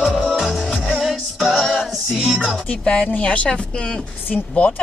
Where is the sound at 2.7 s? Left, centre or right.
Centre.